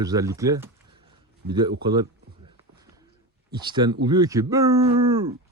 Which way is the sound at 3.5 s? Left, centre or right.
Centre.